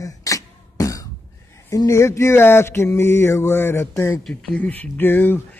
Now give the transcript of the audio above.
And if you're asking me what I think that you should do,